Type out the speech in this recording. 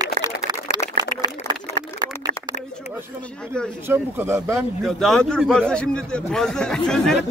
Başkanım benim bütçem bu kadar. Ben Daha dur fazla şimdi fazla söz verip.